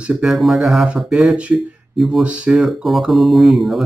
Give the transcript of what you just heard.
Você pega uma garrafa PET e você coloca no moinho, ela